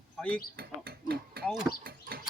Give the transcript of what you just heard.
เอาอีก เอา